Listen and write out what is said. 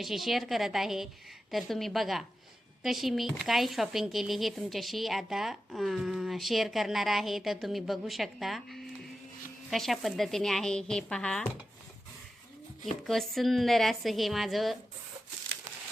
Share करत आहे. तर तुम्ही बघा कशी मी काय शॉपिंग केली हे तुमच्याशी आता शेअर करणार आहे. तर तुम्ही बघू शकता कशा पद्धतीने आहे हे पहा. इतकं सुंदर असं हे माझं.